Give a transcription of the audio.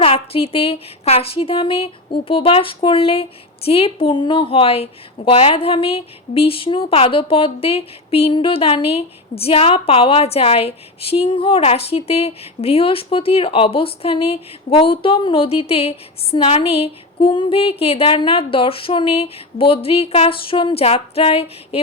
রাত্রিতে কাশীধামে উপবাস করলে যে পুণ্য হয়, গয়াধামে বিষ্ণু পাদপদ্মে পিণ্ডদানে যা পাওয়া যায়, সিংহ রাশিতে বৃহস্পতির অবস্থানে গৌতম নদীতে স্নানে, কুম্ভে কেদারনাথ দর্শনে, বদ্রিকাশ্রম যাত্রায়।